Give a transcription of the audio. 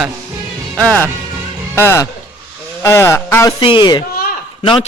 เออ เออ เอาสิ น้อง